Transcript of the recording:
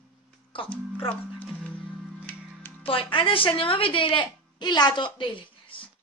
Crocodile. Poi adesso andiamo a vedere il lato dei Lakers.